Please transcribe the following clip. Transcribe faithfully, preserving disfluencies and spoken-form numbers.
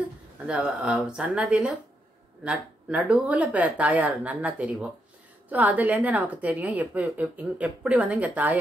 அந்த சன்னதியில் ந நடுவில் தாயார் நன்னா தெரியும். ஸோ அதுலேருந்து நமக்கு தெரியும் எப்போ எப்படி வந்து இங்கே தாயார்.